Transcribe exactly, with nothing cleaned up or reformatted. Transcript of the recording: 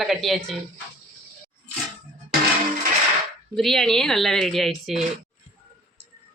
கட்டியாச்சு. பிரியாணியே நல்லாவே ரெடி ஆயிடுச்சு.